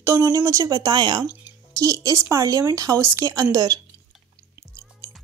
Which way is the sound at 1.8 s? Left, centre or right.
Right.